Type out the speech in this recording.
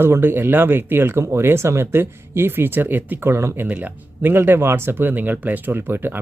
അതുകൊണ്ട് എല്ലാ വ്യക്തികൾക്കും ഒരേ സമയത്ത് ഈ ഫീച്ചർ എത്തിക്കൊള്ളണം എന്നില്ല. നിങ്ങളുടെ വാട്സപ്പ് നിങ്ങൾ പ്ലേ സ്റ്റോറിൽ പോയിട്ട്